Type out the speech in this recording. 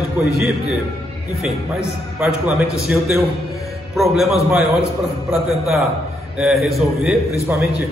De corrigir, porque, enfim, mas particularmente assim eu tenho problemas maiores para tentar resolver, principalmente.